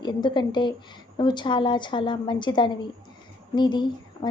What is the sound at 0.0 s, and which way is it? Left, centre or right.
A woman's voice, centre.